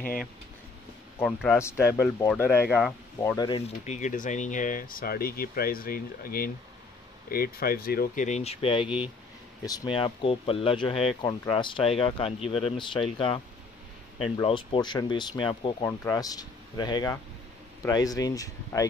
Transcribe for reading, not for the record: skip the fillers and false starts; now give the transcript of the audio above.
हैं। Contrast table border आएगा, border and बूटी की डिज़ाइनिंग है। साड़ी की price range again 850 के रेंज पे आएगी। इसमें आपको पल्ला जो है कॉन्ट्रास्ट आएगा कांजीवरम स्टाइल का, and blouse portion भी इसमें आपको कॉन्ट्रास्ट रहेगा। प्राइस रेंज आएगी।